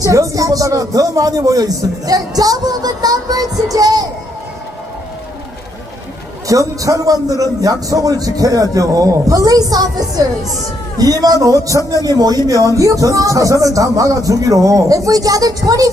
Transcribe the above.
여기보다가 더 많이 모여 있습니다. They're double the number today. 경찰관들은 약속을 지켜야죠. Police officers, 2만 5천 명이 모이면 전 차선을 다 막아주기로 If we gather 20.